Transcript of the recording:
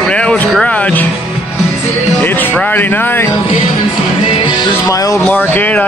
Atwood's Garage. It's Friday night. This is my old Mark 8. I